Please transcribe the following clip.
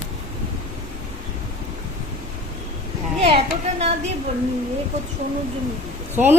এতটা না দিয়ে সোনুর জন্য। সোনু।